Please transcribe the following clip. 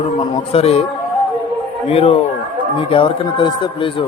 మనం ఒకసారి మీకు ఎవరికైనా తెలిస్తే ప్లీజ్.